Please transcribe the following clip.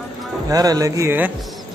यार अलग ही है।